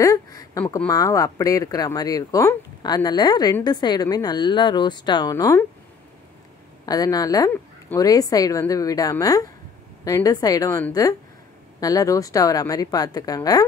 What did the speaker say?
நமக்கு மாவு அப்படியே இருக்கிற மாதிரி இருக்கும். அதனால் ரெண்டு சைடுமே நல்லா ரோஸ்ட் ஆகணும். அதனால் ஒரே சைடு வந்து விடாமல் ரெண்டு சைடும் வந்து நல்லா ரோஸ்ட் ஆகிற மாதிரி பார்த்துக்கோங்க.